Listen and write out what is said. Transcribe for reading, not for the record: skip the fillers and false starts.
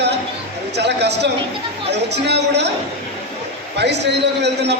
అది చాలా కష్టం. అది వచ్చినా కూడా పై స్టేజ్లోకి వెళ్తున్న.